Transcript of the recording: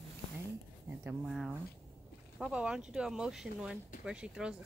អីទៅមក Papa, why don't you do a motion one where she throws the